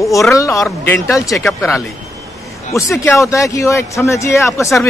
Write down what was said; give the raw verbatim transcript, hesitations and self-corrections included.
Oral और dental checkup करा लीजिए। उससे क्या होता है कि वो एक समझिए आपका सर्विस।